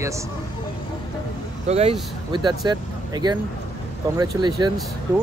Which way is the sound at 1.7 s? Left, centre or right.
Centre.